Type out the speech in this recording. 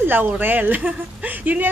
Laurel. Yun.